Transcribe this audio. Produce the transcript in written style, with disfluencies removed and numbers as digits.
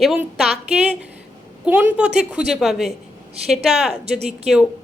এবং তাকে কোন পথে খুঁজে পাবে সেটা যদি কেউ।